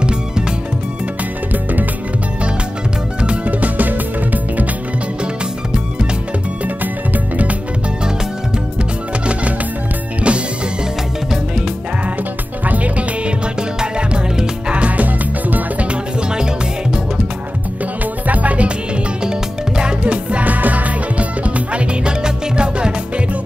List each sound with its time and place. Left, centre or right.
1.5 s music: right
3.2 s music: right
10.2 s music: right
12.6 s music: right
13.6 s music: centre
18.2 s music: right
19.8 s music: right